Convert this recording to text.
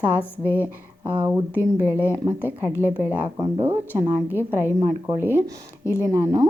ಸಾಸಿವೆ, ಉದ್ದಿನಬೇಳೆ ಮತ್ತು ಕಡಲೆಬೇಳೆ ಹಾಕ್ಕೊಂಡು ಚೆನ್ನಾಗಿ ಫ್ರೈ ಮಾಡ್ಕೊಳ್ಳಿ. ಇಲ್ಲಿ ನಾನು.